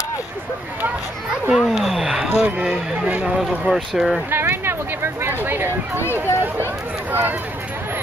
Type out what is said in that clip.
Okay, I know there's a horse here. Not right now, we'll get rubber bands later.